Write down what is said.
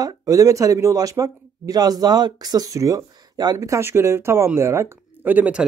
Ödeme talebine ulaşmak biraz daha kısa sürüyor. Yani birkaç görev tamamlayarak ödeme talebi